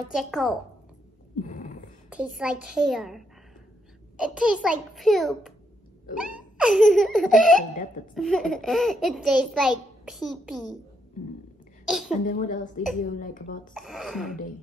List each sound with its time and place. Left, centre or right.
0.1 s a child's voice: centre
1.4 s a sound: left
2.0 s a child's voice: centre
6.6 s a child's voice: centre
11.8 s a sound: centre
12.1 s a woman's voice: left
13.7 s a child's voice: centre